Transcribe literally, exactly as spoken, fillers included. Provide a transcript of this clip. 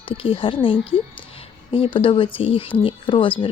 Такий гарненький. Мені подобається їхній розмір.